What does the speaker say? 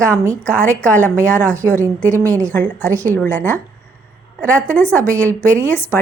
காமி, காரைக்கால் அம்மையார் ஆகியோரின் திருமேனிகள் அருகில் உள்ளன. ரத்தின சபையில் பெரிய.